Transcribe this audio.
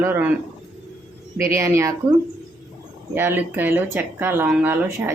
బిర్యానీ ఆకు, యాలుక్కాయలు, చెక్క, లవంగాలు,